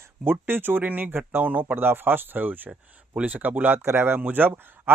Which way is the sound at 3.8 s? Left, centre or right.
Right.